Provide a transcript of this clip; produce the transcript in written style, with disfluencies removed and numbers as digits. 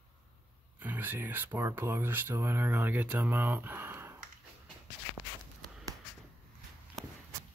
You can see the spark plugs are still in there. Gotta get them out.